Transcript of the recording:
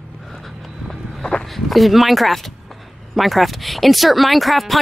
Minecraft. Minecraft. Insert Minecraft punch.